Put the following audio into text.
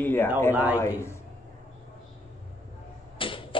Dá o É like. Nóis.